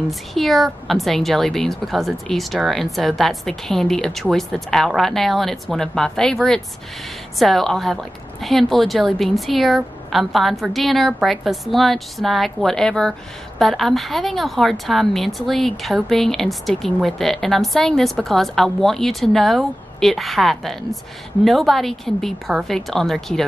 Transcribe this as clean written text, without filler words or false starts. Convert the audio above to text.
Here. I'm saying jelly beans because it's Easter, and so that's the candy of choice that's out right now, and it's one of my favorites. So I'll have like a handful of jelly beans here. I'm fine for dinner, breakfast, lunch, snack, whatever, but I'm having a hard time mentally coping and sticking with it. And I'm saying this because I want you to know it happens. Nobody can be perfect on their keto